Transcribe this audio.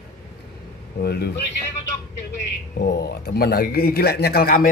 Waduh. Polisine kancaku dhewe. Oh, temen iki lek nyekel kamera.